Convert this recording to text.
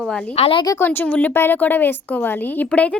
అలాగే కొంచెం ఉల్లిపాయలు కూడా వేసుకోవాలి. ఇప్పుడైతే.